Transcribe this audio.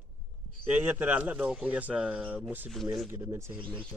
E yettere Allah, ɗo ko ngesa musidɗo men, giɗo men, sehil men.